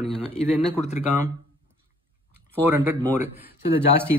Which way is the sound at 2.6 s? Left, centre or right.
Centre.